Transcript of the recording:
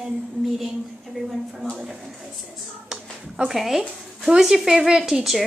And meeting everyone from all the different places. Okay. Who is your favorite teacher?